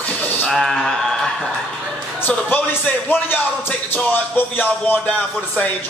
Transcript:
So the police said, one of y'all don't take the charge, both of y'all going down for the same.